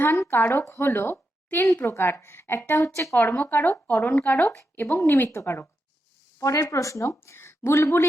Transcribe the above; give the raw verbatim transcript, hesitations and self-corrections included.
প্রধান কারক হলো তিন প্রকার, একটা হচ্ছে কর্মকারক, করণকারক এবং নিমিত্তকারক। পরের প্রশ্ন, বুলবুলি।